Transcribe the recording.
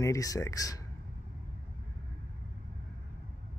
86.